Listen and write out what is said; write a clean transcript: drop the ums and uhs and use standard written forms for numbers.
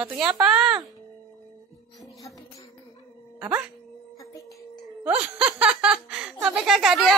Satunya apa? Apa? HP kakak dia.